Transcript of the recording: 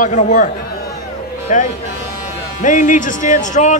Not going to work. Okay? Maine needs to stand strong.